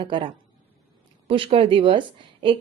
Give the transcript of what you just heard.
करा. पुष्कळ दिवस एक.